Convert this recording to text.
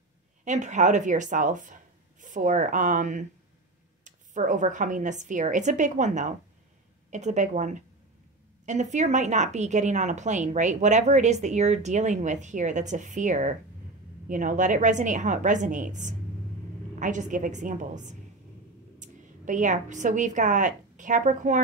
And proud of yourself for overcoming this fear. It's a big one, though. It's a big one. And the fear might not be getting on a plane, right? Whatever it is that you're dealing with here that's a fear, let it resonate how it resonates. I just give examples. But yeah, so we've got Capricorn.